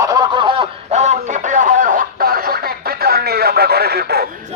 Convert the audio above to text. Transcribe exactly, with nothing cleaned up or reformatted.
সফল করবো এবং কিবরিয়া ভাইয়ের হত্যার সঠিক বিচার নিয়ে আমরা ঘরে ফিরবো।